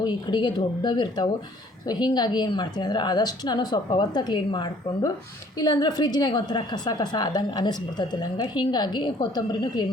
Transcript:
ಈ ಕಡೆಗೆ ದೊಡ್ಡವಿರ್ತಾವೆ. ಸೊ ಹೀಗಾಗಿ ಏನು ಮಾಡ್ತೀನಿ ಅಂದ್ರೆ ಆದಷ್ಟು ನಾನು ಸ್ವಲ್ಪ ಹೊತ್ತು ಕ್ಲೀನ್ ಮಾಡಿಕೊಂಡು, ಇಲ್ಲಾಂದ್ರೆ ಫ್ರಿಜ್ನಾಗ ಒಂಥರ ಕಸ ಕಸ ಆದಂಗೆ ಅನ್ನಿಸ್ಬಿಡ್ತೈತೆ ನಂಗೆ. ಹೀಗಾಗಿ ಕೊತ್ತಂಬರಿನೂ ಕ್ಲೀನ್.